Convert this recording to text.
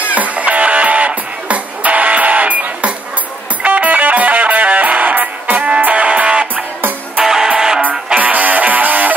(no speech)